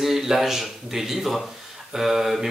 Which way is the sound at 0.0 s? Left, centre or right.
Centre.